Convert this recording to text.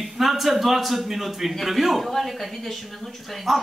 15-20 минут в Ne интервью, 15-20 minučių per.